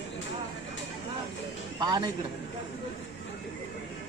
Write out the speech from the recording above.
पहा ना इकडं.